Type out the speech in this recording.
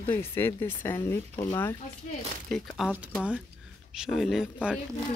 Burada ise desenli polar tek alt var. Şöyle farklı.